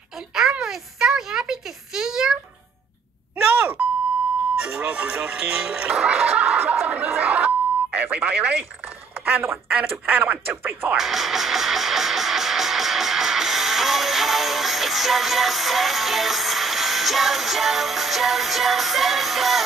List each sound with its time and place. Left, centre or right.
0.3 s a sound: centre
3.4 s beep: right
4.6 s music: centre
6.6 s chatter: right
7.1 s a sound: right
9.2 s speech: right
11.0 s music: centre